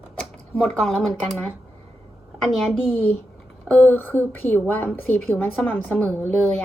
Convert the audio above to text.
หมดกล่องแล้วเหมือนกันนะ อันเนี้ยดี เออ คือผิวอะสีผิวมันสม่ำเสมอเลย